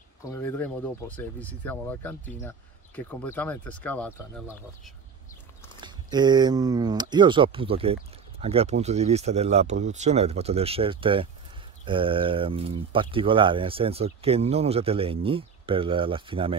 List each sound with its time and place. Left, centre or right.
0.2 s speech: centre
5.8 s speech: centre